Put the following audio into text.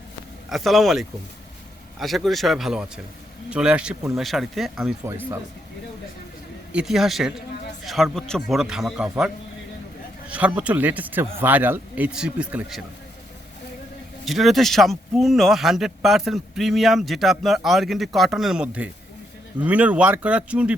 আসসালামু আলাইকুম, আশা করি সবাই ভালো আছেন। চলে আসছি পূর্ণিমা শাড়িতে, আমি ফয়সাল। ইতিহাসের সর্বোচ্চ বড় ধামাকা অফার, সর্বোচ্চ লেটেস্ট ভাইরাল এই three piece collection, যেটা রয়েছে সম্পূর্ণ 100% প্রিমিয়াম, যেটা আপনার অর্গেন্ডি কটনের মধ্যে মিনর ওয়ার্ক করা চুনরি।